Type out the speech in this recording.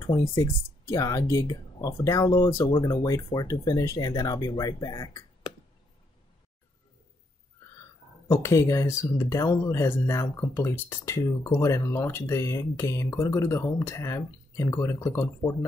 26 gig of a download, so we're gonna wait for it to finish and then I'll be right back. Okay guys, so the download has now completed. To go ahead and launch the game, go to the home tab and go ahead and click on Fortnite.